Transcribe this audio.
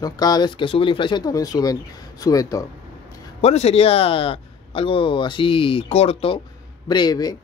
¿No? Cada vez que sube la inflación también sube todo. Bueno, sería algo así corto, breve.